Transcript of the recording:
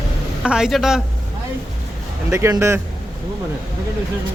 Hi ചേട്ടാ, എന്തൊക്കെയുണ്ട്?